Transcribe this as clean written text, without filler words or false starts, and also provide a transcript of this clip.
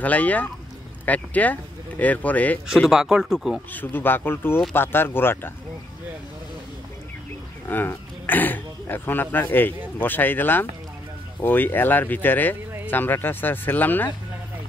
ফেলাইয়া কাটিয়া এরপরে শুধু বাকলটুকু, শুধু বাকলটুকু, পাতার গোড়াটা। হ্যাঁ, এখন আপনার এই বসাই দিলাম ওই এলার ভিতরে, চামড়াটা ছিললাম না।